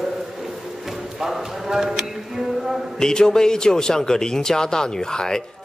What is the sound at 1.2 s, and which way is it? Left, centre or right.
Speech, centre.